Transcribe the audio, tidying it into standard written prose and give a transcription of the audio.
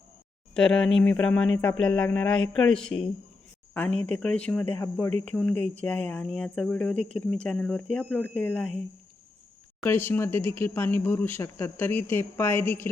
तर नेहमीप्रमाणेच आपल्याला लागणार आहे कळशी आणि ते कळशीमध्ये हाफ बॉडी ठेवून घ्यायची आहे आणि याचा व्हिडिओ देखील मी चॅनलवरती अपलोड केलेला आहे. कळशीमध्ये देखील पाणी भरू शकतात. तर इथे पाय देखील.